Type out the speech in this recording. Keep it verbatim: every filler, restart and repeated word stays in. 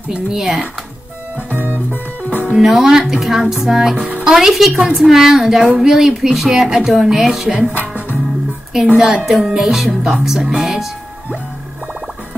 Yet. No one at the campsite. Oh, and if you come to my island, I would really appreciate a donation in the donation box I made.